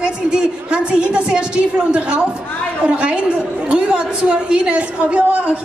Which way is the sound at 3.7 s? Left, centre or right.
Centre.